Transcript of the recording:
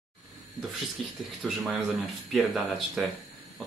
Do wszystkich tych, którzy mają zamiar wpierdalać te